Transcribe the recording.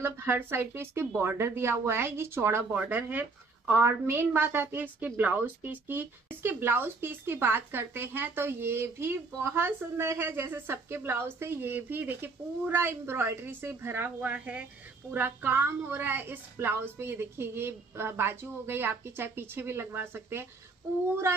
मतलब हर साइड पे इसके बॉर्डर दिया हुआ है, ये चौड़ा बॉर्डर है। और मेन बात आती है इसके ब्लाउज पीस की। इसके ब्लाउज पीस की बात करते हैं तो ये भी बहुत सुंदर है, जैसे सबके ब्लाउज थे ये भी देखिए पूरा एम्ब्रॉयडरी से भरा हुआ है, पूरा काम हो रहा है इस ब्लाउज पे। ये देखिए ये बाजू हो गई आपकी, चाहे पीछे भी लगवा सकते हैं, पूरा।